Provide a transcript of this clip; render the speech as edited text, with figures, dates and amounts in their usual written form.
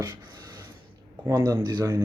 Kumandanın dizaynı.